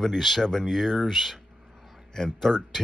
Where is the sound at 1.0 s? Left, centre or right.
Centre.